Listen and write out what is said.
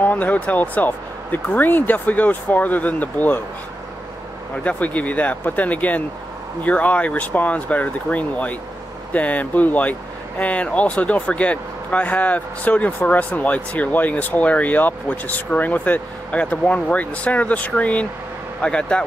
On the hotel itself. The green definitely goes farther than the blue. I'll definitely give you that. But then again, your eye responds better to the green light than blue light. And also, don't forget, I have sodium fluorescent lights here lighting this whole area up, which is screwing with it. I got the one right in the center of the screen. I got that.